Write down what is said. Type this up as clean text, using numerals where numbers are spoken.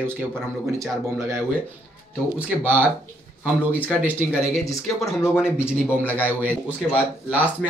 उसके ऊपर हम लोगों ने 4 बॉम्ब लगाए हुए। तो उसके बाद हम लोग इसका टेस्टिंग करेंगे जिसके ऊपर हम लोगों ने बिजली बॉम्ब लगाए हुए हैं। उसके बाद लास्ट में।